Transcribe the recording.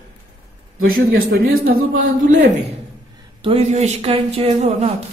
Δοχείο διαστολής να δούμε αν δουλεύει. Το ίδιο έχει κάνει και εδώ, να.